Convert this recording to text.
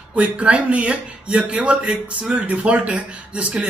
कोई क्राइम नहीं है, यह केवल एक सिविल डिफॉल्ट है जिसके लिए।